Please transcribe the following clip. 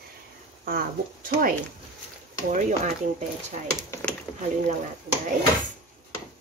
Bok choy or yung ating pechay. Haluin lang natin, guys.